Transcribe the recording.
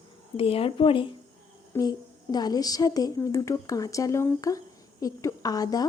দেওয়ার পরে আমি ডালের সাথে আমি দুটো কাঁচা লঙ্কা, একটু আদা।